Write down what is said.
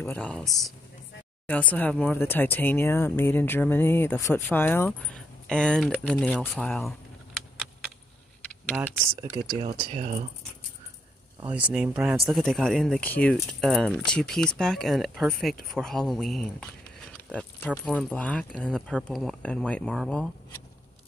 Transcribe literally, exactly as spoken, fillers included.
What else? They also have more of the Titania made in Germany, the foot file and the nail file. That's a good deal too. All these name brands. Look at, they got in the cute um, two-piece pack and perfect for Halloween. The purple and black and then the purple and white marble.